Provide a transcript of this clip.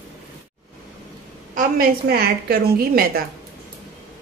अब मैं इसमें ऐड करूँगी मैदा।